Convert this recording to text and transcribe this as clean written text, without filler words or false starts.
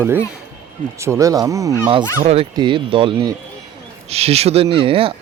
চলে এলাম মাছ ধরার একটি দল নিয়ে, শিশুদের নিয়ে।